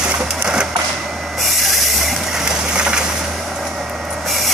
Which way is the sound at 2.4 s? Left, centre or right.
Centre.